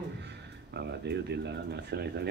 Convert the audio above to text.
Ma guarda, io della nazionale italiana.